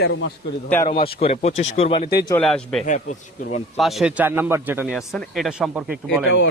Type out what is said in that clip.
13 মাস করে। 13 মাস করে 25 কোরবানিতেই চলে আসবে। হ্যাঁ, 25 কোরবানি। পাশে 4 নাম্বার যেটা নিয়ে আসছেন, এটা সম্পর্কে একটু বলেন। এটাও।